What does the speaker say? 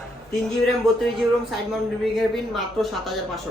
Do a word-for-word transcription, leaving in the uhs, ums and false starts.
তিন GB RAM, বত্রিশ G B ROM, side Mount fingerprint, মাত্র সাত হাজার পাঁচশো।